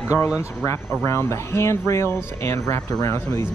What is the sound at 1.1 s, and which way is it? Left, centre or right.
Speech, left.